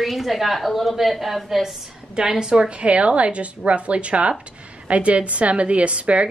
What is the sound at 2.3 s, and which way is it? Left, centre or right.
Speech, right.